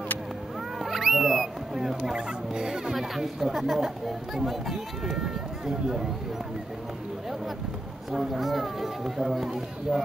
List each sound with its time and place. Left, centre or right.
0.7 s cat: centre
2.0 s speech: right
2.9 s speech: centre
8.2 s speech: centre